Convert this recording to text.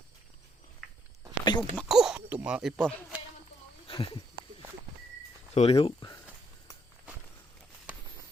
Ayun, naku, tumae pa. Sorry ho.